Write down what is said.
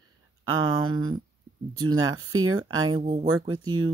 Do not fear. I will work with you.